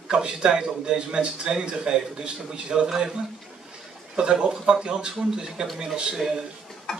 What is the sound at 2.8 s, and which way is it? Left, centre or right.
Speech, centre.